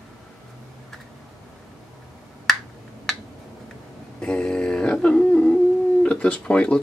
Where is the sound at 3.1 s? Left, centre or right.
Centre.